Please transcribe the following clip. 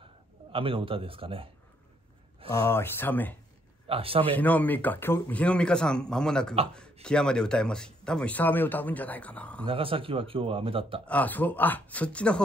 雨の歌ですかね。ああ、ひさめ。あ、ひさめ。日野美香、今日、日野美香さん、間もなく、木山で歌います。多分、ひさめ歌うんじゃないかな。長崎は今日は雨だった。あ、そう、あ、そっちの方。